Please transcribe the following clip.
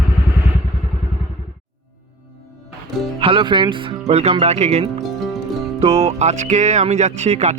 Hello friends, welcome back again. তো আজকে আমি যাচ্ছি।